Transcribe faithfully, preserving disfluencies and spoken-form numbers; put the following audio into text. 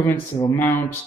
It'll mount.